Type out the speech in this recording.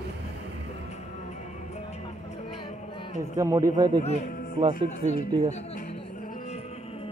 इसका मॉडिफाई देखिए, क्लासिक 350 का।